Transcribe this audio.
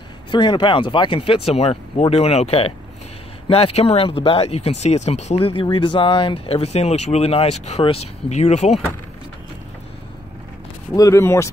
300 pounds. If I can fit somewhere, we're doing okay. Now, if you come around to the back, you can see it's completely redesigned. Everything looks really nice, crisp, beautiful. A little bit more